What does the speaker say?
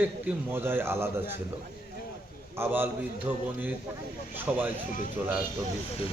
একটি মজাই আলাদা ছিল। আবাল বৃদ্ধ বনিত সবাই ছুটে চলে আসতো।